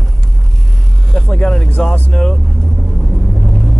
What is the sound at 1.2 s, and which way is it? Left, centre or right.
Speech, centre.